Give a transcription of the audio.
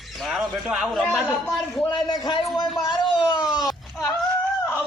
મારો બેટો આવું રમવા દો. લબાડ ફોડાઈ નખાયું હોય મારો.